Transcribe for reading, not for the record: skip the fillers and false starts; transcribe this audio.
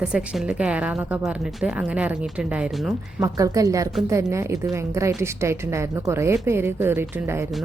സെക്ഷനിൽ കയറാന്നൊക്കെ പറഞ്ഞിട്ട് അങ്ങനെ ഇറങ്ങിയിട്ടുണ്ടായിരുന്നു. മക്കൾക്ക് എല്ലാവർക്കും തന്നെ ഇത് ഭയങ്കരമായിട്ട് ഇഷ്ടമായിട്ടുണ്ടായിരുന്നു. കുറേ പേര് കയറിയിട്ടുണ്ടായിരുന്നു.